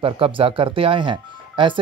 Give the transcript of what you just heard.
पर कब्जा करते आए हैं। ऐसे।